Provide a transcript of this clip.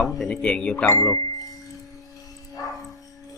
Thì nó chèn vô trong luôn.